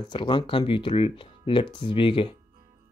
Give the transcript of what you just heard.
Компьютерлер тізбегі.